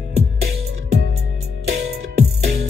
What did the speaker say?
(no speech)